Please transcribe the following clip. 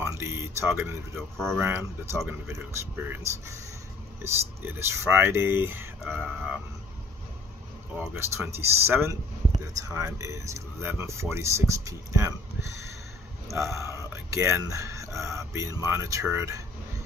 On the Target Individual Program, the Target Individual Experience. It is Friday, August 27th. The time is 11:46 p.m. Again, being monitored.